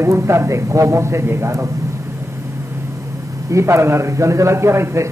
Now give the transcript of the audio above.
Pregunta de cómo se llega a los dioses. Y para las religiones de la tierra hay tres.